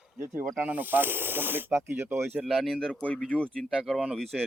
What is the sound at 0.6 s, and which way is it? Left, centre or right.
Speech, right.